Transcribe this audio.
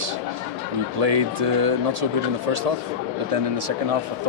We played not so good in the first half, but then in the second half I thought.